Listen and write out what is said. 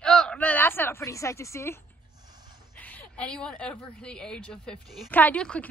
Oh, no, that's not a pretty sight to see. Anyone over the age of 50. Can I do a quick